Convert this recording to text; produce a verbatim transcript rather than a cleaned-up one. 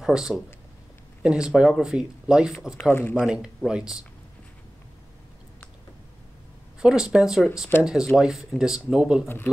Purcell, in his biography Life of Cardinal Manning, writes, Father Spencer spent his life in this noble and